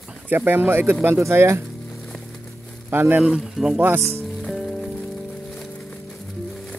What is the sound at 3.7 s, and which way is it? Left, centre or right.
Speech, right.